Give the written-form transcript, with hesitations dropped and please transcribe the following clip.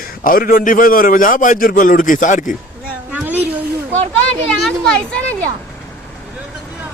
അവര് 25 എന്ന് പറയുമ്പോ ഞാൻ 15 റുപ്യ കൊടുക്ക് സാർക്ക്. ഞങ്ങൾ 20. കൊടുക്കാൻ പറ്റില്ല, ഞങ്ങൾക്ക് പൈസ ഇല്ല.